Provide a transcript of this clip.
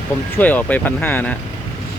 ผมช่วยออกไป1,500นะ